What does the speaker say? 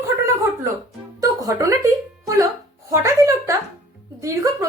ঘটনা ঘটলো। তো ঘটনাটি হলো, হঠাৎই লোকটা দীর্ঘ।